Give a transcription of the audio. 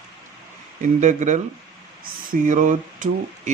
Integral 0 to.